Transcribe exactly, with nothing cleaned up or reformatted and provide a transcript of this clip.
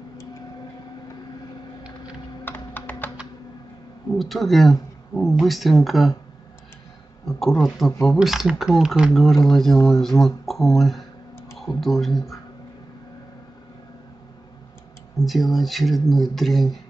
В итоге быстренько, аккуратно по-быстренькому, как говорил один мой знакомый художник, делая очередную дрянь.